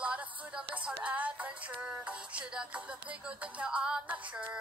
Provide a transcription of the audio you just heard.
Lot of food on this hard adventure. Should I cook the pig or the cow? I'm not sure.